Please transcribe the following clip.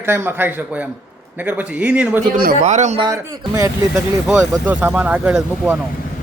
ટાઈમમાં ખાઈ શકો એમ, નકર પછી એની વસ્તુ તમને વારંવાર ગમે એટલી તકલીફ હોય, બધો સામાન આગળ જ મૂકવાનો.